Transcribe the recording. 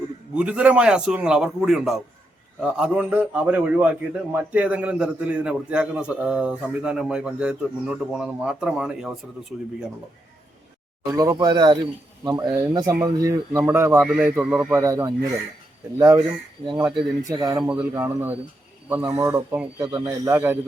ഗുരുതരമായ അസുഖങ്ങൾ അവർക്ക് കൂടി ഉണ്ടാകും. അതുകൊണ്ട് അവരെ ഒഴിവാക്കിയിട്ട് മറ്റേതെങ്കിലും തരത്തിൽ ഇതിനെ വൃത്തിയാക്കുന്ന സംവിധാനവുമായി പഞ്ചായത്ത് മുന്നോട്ട് പോകണമെന്ന് മാത്രമാണ് ഈ അവസരത്തിൽ സൂചിപ്പിക്കാനുള്ളത്. തൊഴിലുറപ്പുകാരും എന്നെ സംബന്ധിച്ച് നമ്മുടെ വാർഡിലെ തൊഴിലുറപ്പുകാരും അന്യരല്ല. എല്ലാവരും ഞങ്ങളൊക്കെ ജനിച്ച കാലം മുതൽ കാണുന്നവരും ഇപ്പം നമ്മളോടൊപ്പം ഒക്കെ തന്നെ എല്ലാ കാര്യത്തിലും.